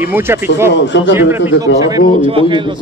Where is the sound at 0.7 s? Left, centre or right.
Left.